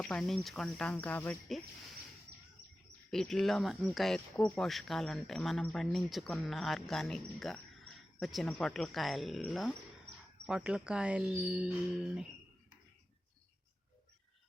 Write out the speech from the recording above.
పండించుకుంటాం కాబట్టి వీటిల్లో ఇంకా ఎక్కువ పోషకాలు ఉంటాయి. మనం పండించుకున్న ఆర్గానిక్గా వచ్చిన పొట్లకాయల్లో. పొట్లకాయల్ని.